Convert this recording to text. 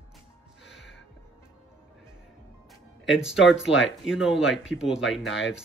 And starts like, you know, like people with like knives.